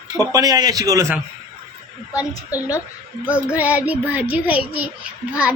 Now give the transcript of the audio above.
पप्पाने काय काय शिकवलं सांग. पण शिकलो, घरानी भाजी खायची, भात.